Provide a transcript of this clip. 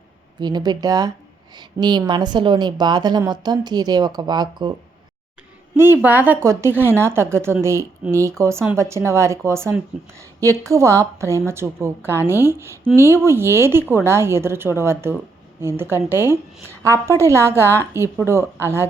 వినుబిడ్డ, నీ మనసులోని బాధలు మొత్తం తీరే ఒక వాక్కు. నీ బాధ కొద్దిగైనా తగ్గుతుంది. నీ కోసం వచ్చిన వారి కోసం ఎక్కువ ప్రేమ చూపు. కానీ నీవు ఏది కూడా ఎదురు చూడవద్దు. ఎందుకంటే అప్పటిలాగా ఇప్పుడు అలా.